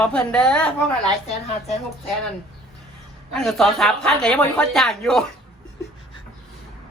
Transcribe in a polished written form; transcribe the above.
เพิ่นเด้อพวกหลายแสน5 แสน6 แสนนั่น นั่นก็2-3 พันก็ยังบ่มีคนจ้างอยู่